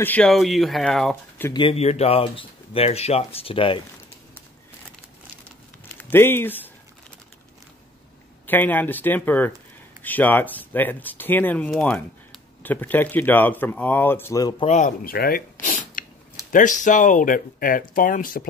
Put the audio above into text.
To show you how to give your dogs their shots today. These canine distemper shots, it's 10 in 1 to protect your dog from all its little problems, right? They're sold at farm supply.